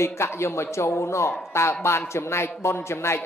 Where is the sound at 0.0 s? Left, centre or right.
Left.